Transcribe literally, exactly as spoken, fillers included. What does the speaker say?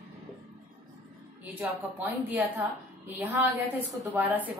ये जो आपका पॉइंट दिया था ये यहाँ आ गया था, इसको दोबारा से।